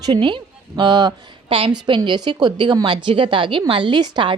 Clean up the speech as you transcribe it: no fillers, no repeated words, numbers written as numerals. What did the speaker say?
కూర్చుని time spend చేసి కొద్దిగా మజ్జిగ తాగి మళ్ళీ స్టార్ట్.